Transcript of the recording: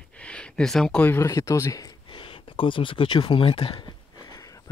Не знам кой връх е този, на който съм се качил в момента.